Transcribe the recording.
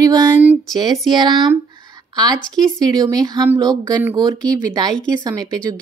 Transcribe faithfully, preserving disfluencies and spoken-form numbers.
Everyone, जय सिया राम। आज की इस वीडियो में हम लोग गणगौर की विदाई के समय पे जो।